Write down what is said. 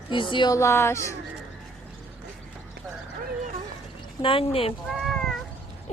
Yüzüyorlar. Annem.